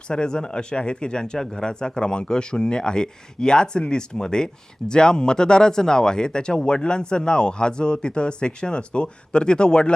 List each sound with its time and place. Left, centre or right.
0.1 s speech: left